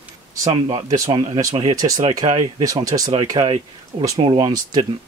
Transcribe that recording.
Some like this one and this one here tested okay, this one tested okay, all the smaller ones didn't.